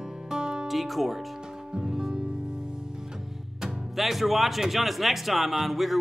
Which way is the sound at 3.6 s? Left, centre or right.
Centre.